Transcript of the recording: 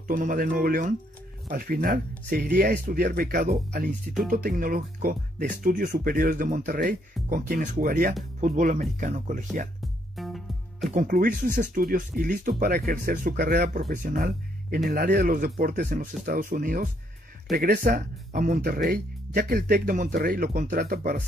Autónoma de Nuevo León. Al final se iría a estudiar becado al Instituto Tecnológico de Estudios Superiores de Monterrey, con quienes jugaría fútbol americano colegial. Al concluir sus estudios y listo para ejercer su carrera profesional en el área de los deportes en los Estados Unidos, regresa a Monterrey, ya que el TEC de Monterrey lo contrata para